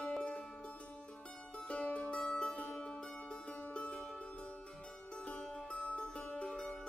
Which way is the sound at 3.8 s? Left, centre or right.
Centre.